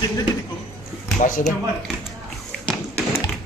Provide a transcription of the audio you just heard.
Ne dedik oğlum? Başladı.